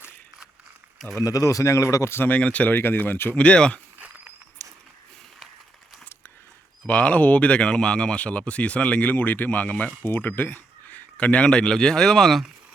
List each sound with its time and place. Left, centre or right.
1.1 s speech: left
2.2 s speech: left
2.7 s speech: left
3.4 s speech: left
4.6 s a sound: left
6.8 s speech: left
10.0 s speech: left
11.4 s speech: centre